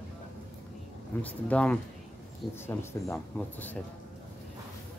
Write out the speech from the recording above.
Amsterdam, it's Amsterdam, what to say.